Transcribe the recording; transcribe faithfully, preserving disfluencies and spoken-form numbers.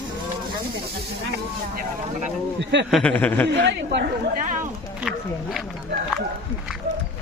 ไม่เป็นคนถุงเจ้า